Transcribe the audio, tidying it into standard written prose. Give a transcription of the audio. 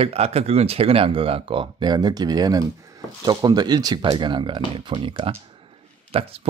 아까 그건 최근에 한 것 같고 내가 느낌이 얘는 조금 더 일찍 발견한 것 같네요. 보니까 딱.